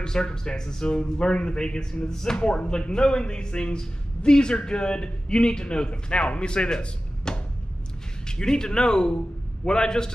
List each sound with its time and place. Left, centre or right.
0.0 s speech: centre